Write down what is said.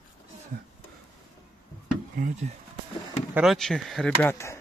Все. Вроде. Короче, ребята.